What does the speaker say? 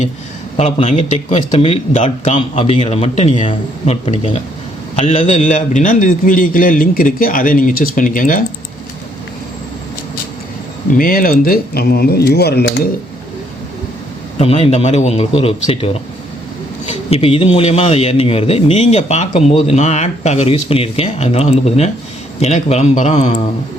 Follow பண்ணாங்க. techwisetamil.com அப்படிங்கிறத மட்டும் நீங்கள் நோட் பண்ணிக்கோங்க. அல்லது இல்லை அப்படின்னா இந்த இதுக்கு வீடியோக்குள்ளே லிங்க் இருக்குது, அதை நீங்கள் சூஸ் பண்ணிக்கோங்க. மேலே வந்து நம்ம வந்து யூஆர்எல்ல வந்து இந்த மாதிரி உங்களுக்கு ஒரு வெப்சைட் வரும். இப்போ இது மூலியமாக அந்த ஏர்னிங் வருது. நீங்கள் பார்க்கும்போது நான் add blogger use பண்ணியிருக்கேன், அதனால் வந்து பார்த்திங்கன்னா எனக்கு விளம்பரம்.